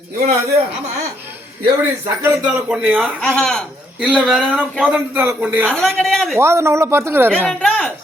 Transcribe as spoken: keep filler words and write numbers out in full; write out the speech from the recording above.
இவனா அது? ஆமா. எப்படி சக்கரத்தால கொன்னியா? ஆஹா. இல்ல வேற எதனா கோதண்டத்தால கொன்னியா? அதெல்லாம் கிடையாது. கோதனை உள்ள படுத்துக்கிறாரு. ஏனென்றால்.